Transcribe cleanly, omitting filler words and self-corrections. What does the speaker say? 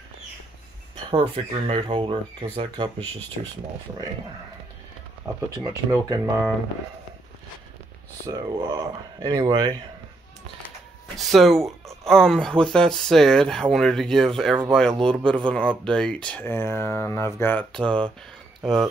Perfect remote holder, because that cup is just too small for me. I put too much milk in mine. So, anyway. So, with that said, I wanted to give everybody a little bit of an update, and I've got